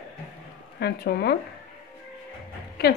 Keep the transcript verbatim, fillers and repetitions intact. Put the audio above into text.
هانتوما.